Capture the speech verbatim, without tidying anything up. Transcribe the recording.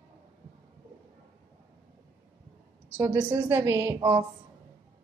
So this is the way of